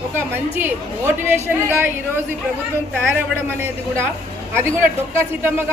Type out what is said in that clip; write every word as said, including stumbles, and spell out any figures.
ఒక మంచి మోటివేషన్గా ఈరోజు ఈ ప్రభుత్వం తయారవ్వడం అనేది కూడా, అది కూడా డొక్కా సీతమ్మ.